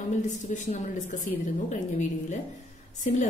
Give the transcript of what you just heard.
Distribution നമ്മൾ discuss ചെയ്തിരുന്നു കഴിഞ്ഞ വീഡിയോയിൽ. സിമിലർ.